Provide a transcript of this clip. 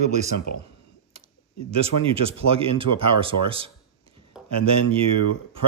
Simple. This one you just plug into a power source, and then you